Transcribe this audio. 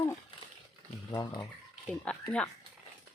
ลองเอา เต็มอะเนี่ย